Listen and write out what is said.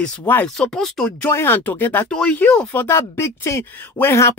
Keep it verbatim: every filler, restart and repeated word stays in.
His wife supposed to join hand together to heal for that big thing wey happen.